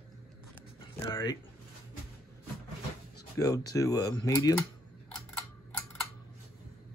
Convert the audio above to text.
All right, let's go to medium.